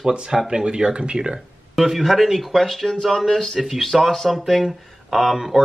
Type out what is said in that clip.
What's happening with your computer. So if you had any questions on this, if you saw something, or